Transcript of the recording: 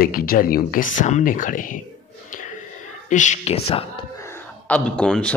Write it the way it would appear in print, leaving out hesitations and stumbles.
की जालियों के सामने खड़े हैं इश्क के साथ। अब कौन सा।